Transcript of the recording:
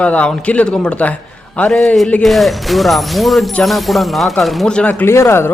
ಅವ್ನು ಕಿಲ್ ಎತ್ಕೊಂಡ್ಬಿಡ್ತೆ. ಅರೆ, ಇಲ್ಲಿಗೆ ಇವರ ಮೂರು ಜನ ಕೂಡ ನಾಕ್ ಆದ್ರು, ಮೂರು ಜನ ಕ್ಲಿಯರ್ ಆದರು.